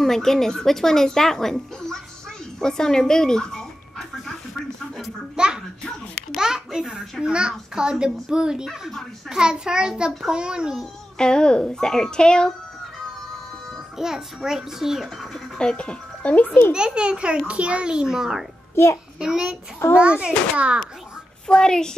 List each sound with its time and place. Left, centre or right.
0.0 s a woman's voice: centre
5.3 s a sound: centre
6.3 s a child's voice: centre
11.1 s a woman's voice: centre
13.9 s a child's voice: centre
15.5 s a child's voice: centre; by 16.7 s left
16.7 s a child's voice: centre
21.5 s a woman's voice: centre